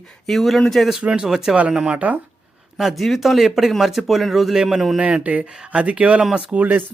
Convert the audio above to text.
ఈ ఊర్ల నుంచి అయితే స్టూడెంట్స్ వచ్చేవాళ్ళన్నమాట. నా జీవితంలో ఎప్పటికీ మర్చిపోలేని రోజులు ఏమైనా ఉన్నాయంటే అది కేవలం మా స్కూల్ డేస్.